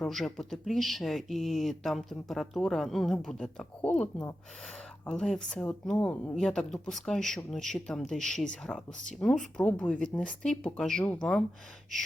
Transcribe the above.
Вже потепліше, і там температура, ну, не буде так холодно, але все одно я так допускаю, що вночі там десь 6 градусів. Ну, спробую віднести і покажу вам, що.